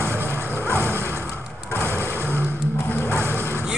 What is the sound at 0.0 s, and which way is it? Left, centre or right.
Music, right.